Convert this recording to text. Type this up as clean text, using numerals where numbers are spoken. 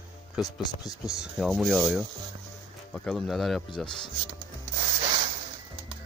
Pıs pıs pıs pıs yağmur yağıyor. Bakalım neler yapacağız.